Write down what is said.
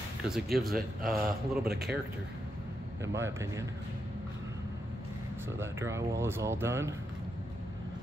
because it gives it a little bit of character, in my opinion. So that drywall is all done.